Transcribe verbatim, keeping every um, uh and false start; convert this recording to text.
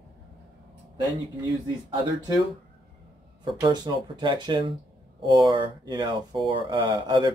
Then you can use these other two for personal protection or, you know, for uh, other.